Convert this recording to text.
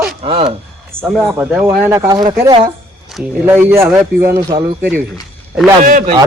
હા. તમે આ બધા એના કાસડા કર્યા એટલે એ હવે પીવાનું ચાલુ કર્યું છે. એટલે.